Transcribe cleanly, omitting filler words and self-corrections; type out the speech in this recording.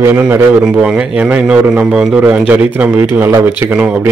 வேணும்னு நிறைய விரும்புவாங்க. ஏன்னா இன்னொரு நம்ம வந்து ஒரு 5-6 ஈத்து நம்ம வீட்டில் நல்லா வச்சுக்கணும்.